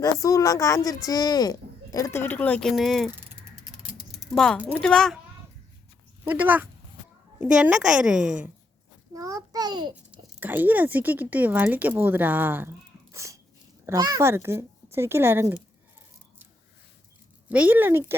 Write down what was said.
இந்த ஷூலாம் காஞ்சிருச்சு, எடுத்து வீட்டுக்குள்ளே வைக்கணும். வா, இங்கிட்டு வா, இங்கிட்டு வா. இது என்ன கயிறு? கையில் சிக்கிக்கிட்டு வலிக்க போகுதுடா, ரஃப்பாக இருக்குது. சரி, கீழே இறங்கு. வெயிலில் நிற்க.